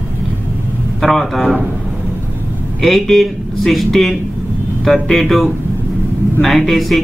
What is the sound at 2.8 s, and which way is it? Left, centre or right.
Speech, centre.